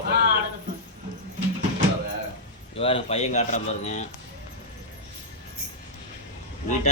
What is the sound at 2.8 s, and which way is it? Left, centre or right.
Speech, left.